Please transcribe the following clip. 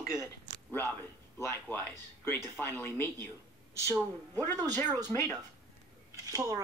Good. Robin, likewise. Great to finally meet you. So, what are those arrows made of? Polar.